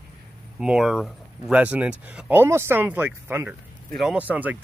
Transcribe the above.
More resonant. Almost sounds like thunder. It almost sounds like